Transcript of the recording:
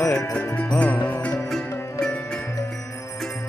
I had upon.